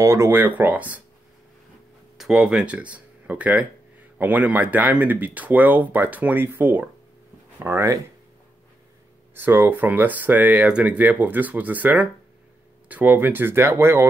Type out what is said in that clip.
All the way across, 12 inches, okay? I wanted my diamond to be 12 by 24, all right? So from, let's say, as an example, if this was the center, 12 inches that way, all